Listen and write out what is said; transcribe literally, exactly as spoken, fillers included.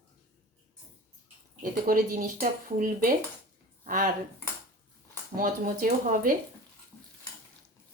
এতে করে জিনিসটা ফুলবে আর মচমচেও হবে।